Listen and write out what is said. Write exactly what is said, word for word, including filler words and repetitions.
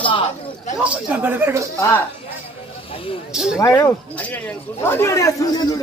நாற்பத்தி.